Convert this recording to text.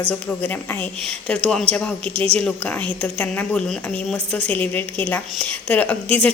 जो प्रोग्राम आहे तर तो आमच्या भावकीतले जे लोक आहेत तर त्यांना बोलून आम्ही मस्त सेलिब्रेट केला. तर अगदी.